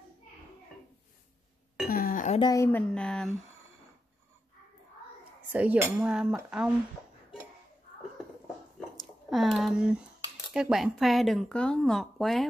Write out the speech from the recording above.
Ở đây mình sử dụng mật ong. Các bạn pha đừng có ngọt quá.